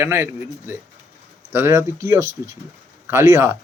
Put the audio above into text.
কেন এর বিরুদ্ধে? তাদের হাতে কি অস্ত্র ছিল? খালি হাত।